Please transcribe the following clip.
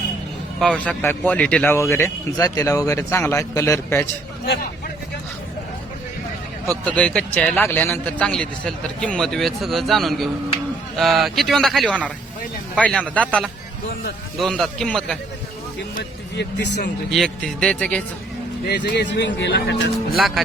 पाहू शकताय, क्वालिटीला वगैरे, जातीला वगैरे चांगला आहे. कलर पॅच फक्त गाई कच्ची आहे, लागल्यानंतर चांगली दिसेल. तर किंमत वेळ सगळं जाणून घेऊ. किती वेळा खाली होणार आहे? पहिल्यांदा. दाताला? दोन दात. दोन दात. किंमत काय? किंमत तिची 31 सांगतोय. 31. द्यायचं घ्यायचं? द्यायचं घ्यायचं होईन की लाखाच्या. लाखा.